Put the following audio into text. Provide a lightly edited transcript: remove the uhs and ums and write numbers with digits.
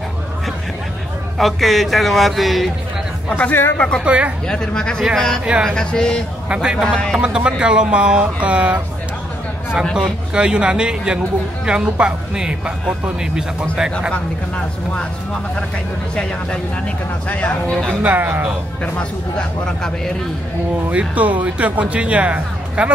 Oke, Cak Marti. Makasih ya Pak Koto ya. Ya, terima kasih Pak. Terima kasih. Nanti teman-teman kalau mau ke Santo ke Yunani jangan lupa nih Pak Koto nih bisa kontak. Gampang dikenal semua masyarakat Indonesia yang ada Yunani kenal saya. Oh, benar. Termasuk juga orang KBRI. Oh, itu yang kuncinya. Karena